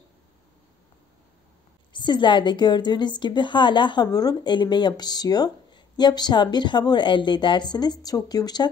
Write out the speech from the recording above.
Sizler de gördüğünüz gibi hala hamurum elime yapışıyor. Yapışan bir hamur elde edersiniz. Çok yumuşak.